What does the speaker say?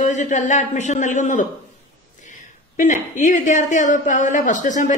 പരിശോധിച്ചിട്ടല്ല admission നൽകുന്നതും. പിന്നെ ഈ വിദ്യാർത്ഥി അതുപോലെ ഫസ്റ്റ് സെം.